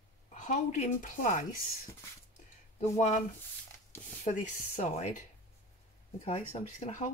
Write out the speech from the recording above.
Hold in place the one for this side. Okay, so I'm just going to hold